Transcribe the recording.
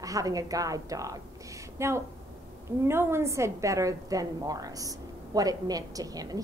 Having a guide dog. Now, no one said better than Morris what it meant to him. And